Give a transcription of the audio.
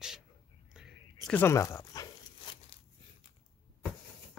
Let's get something else out.